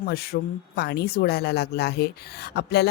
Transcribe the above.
Mushroom पाणी सोडायला लागला आहे. आपल्याला.